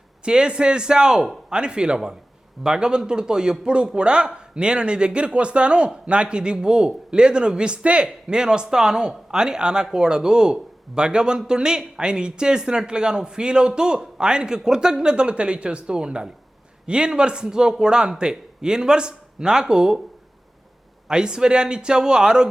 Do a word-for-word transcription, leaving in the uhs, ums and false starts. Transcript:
చేసేసావు అని ఫీల్ అవ్వాలి. భగవంతుడితో ఎప్పుడూ కూడా నేను నీ దగ్గరికి వస్తాను, నాకు ఇది ఇవ్వు, లేదు నువ్వు ఇస్తే నేను వస్తాను అని అనకూడదు. భగవంతుణ్ణి ఆయన ఇచ్చేసినట్లుగా నువ్వు ఫీల్ అవుతూ ఆయనకి కృతజ్ఞతలు తెలియచేస్తూ ఉండాలి. యూనివర్స్తో కూడా అంతే. యూనివర్స్ నాకు ఐశ్వర్యాన్ని ఇచ్చావు, ఆరోగ్యం.